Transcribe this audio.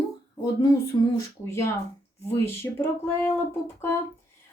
Одну смужку я вище проклеїла пупка.